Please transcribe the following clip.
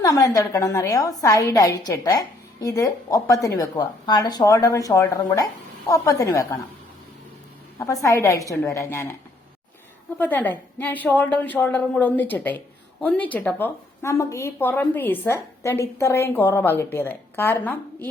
നമ്മൾ എന്തെടുക്കണമെന്നറിയോ? സൈഡ് അഴിച്ചിട്ട് ഇത് ഒപ്പത്തിന് വെക്കുക. കാരണം ഷോൾഡറും ഷോൾഡറും കൂടെ ഒപ്പത്തിന് വെക്കണം. അപ്പോൾ സൈഡ് അഴിച്ചുകൊണ്ട് വരാം ഞാൻ. അപ്പോൾ തണ്ടേ ഞാൻ ഷോൾഡറും ഷോൾഡറും കൂടെ ഒന്നിച്ചിട്ടപ്പോൾ നമുക്ക് ഈ പുറം പീസ് തേണ്ട ഇത്രയും കുറവാണ് കിട്ടിയത്. കാരണം ഈ